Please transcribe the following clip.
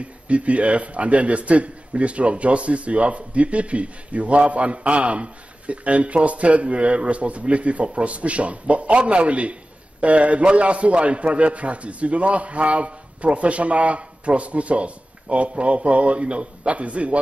DPPF, and then the State Ministry of Justice, you have DPP, you have an arm entrusted with responsibility for prosecution. But ordinarily, lawyers who are in private practice, you do not have professional prosecutors or proper, you know, that is it.